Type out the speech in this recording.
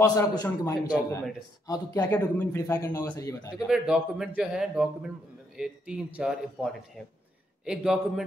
बहुत सारा क्वेश्चन उनके माइंड में चल रहा है। डॉक्यूमेंट्स। हाँ, तो क्या क्या डॉक्यूमेंट वेरीफाई करना होगा सर, ये बता दें आप। देखो मेरे डॉक्यूमेंट जो है, डॉक्यूमेंट 3-4 इम्पॉर्टेंट है। एक डॉक्यूमेंट।